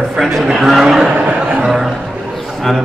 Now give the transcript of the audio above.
Friends of the groom, or I don't.